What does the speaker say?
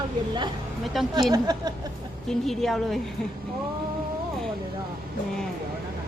เย็นแล้ว ไม่ต้องกิน กินทีเดียวเลย โอ้เนี่ยเนาะ แน่ เดี๋ยวนะคะ